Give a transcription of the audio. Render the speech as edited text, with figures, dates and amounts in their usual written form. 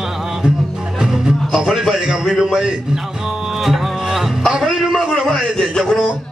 A fɔli fa ye ka fɔ i bɛ ma ye. A fɔli bɛ ma kɔnɔ ma ye jɛ kɔnɔ.